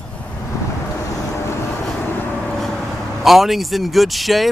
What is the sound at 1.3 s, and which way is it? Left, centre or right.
Vehicle, left.